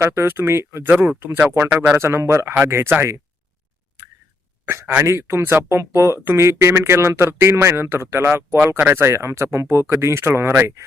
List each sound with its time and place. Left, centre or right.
0.0 s speech: right
0.9 s speech: right
4.7 s speech: right